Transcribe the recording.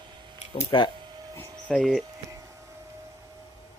ผมกะ ใส่